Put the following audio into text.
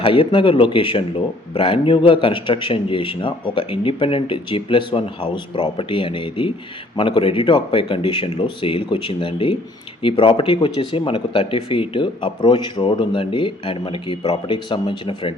హయత్ నగర్ లొకేషన్లో బ్రాండ్ న్యూగా కన్స్ట్రక్షన్ చేసిన ఒక independent G+1 house property అనేది మనకు ready to occupy కండిషన్లో సేల్కి వచ్చిందండి. ఈ ప్రాపర్టీకి వచ్చేసి మనకు 30 feet approach road ఉందండి. అండ్ మనకి ప్రాపర్టీకి సంబంధించిన ఫ్రంట్